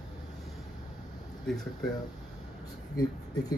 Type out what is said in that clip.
देख सकते हैं आप एक एक।